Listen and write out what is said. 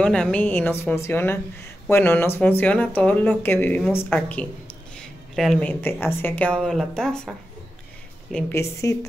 A mí y nos funciona, bueno, nos funciona a todos los que vivimos aquí. Realmente, así ha quedado la taza, limpiecita.